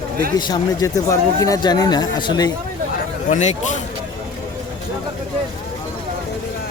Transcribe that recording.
দেখি সামনে যেতে পারবো কিনা জানি না, আসলে অনেক।